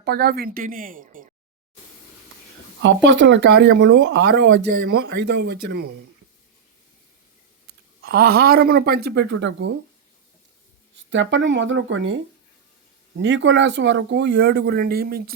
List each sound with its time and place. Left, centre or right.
0.0 s a woman's voice: right
2.8 s speech: right
8.0 s a woman's voice: right
10.9 s speech: right